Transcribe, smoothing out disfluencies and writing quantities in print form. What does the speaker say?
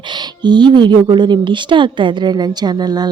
ಈ ವಿಡಿಯೋಗಳು ನಿಮ್ಗೆ ಇಷ್ಟ ಆಗ್ತಾ ಇದ್ದರೆ ನನ್ನ ಚಾನಲ್ನ.